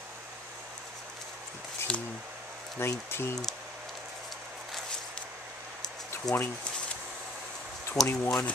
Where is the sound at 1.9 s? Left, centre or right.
Centre.